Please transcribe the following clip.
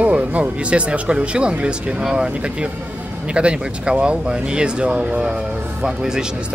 Ну, естественно, я в школе учил английский, но никогда не практиковал, не ездил в англоязычные.